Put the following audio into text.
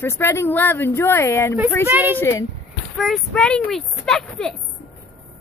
For spreading love and joy and appreciation. For spreading respect this.